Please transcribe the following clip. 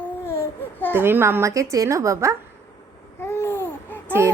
তুমি মাম্মাকে চেনো বাবা?